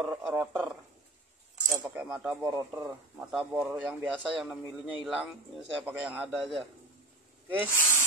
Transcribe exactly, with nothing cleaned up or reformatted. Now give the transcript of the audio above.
Rotor. Saya pakai mata bor rotor, mata bor yang biasa yang enam milinya hilang, ini saya pakai yang ada aja. Oke.